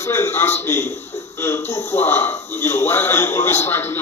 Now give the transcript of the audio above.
Friend asked me, pourquoi, why are you always writing?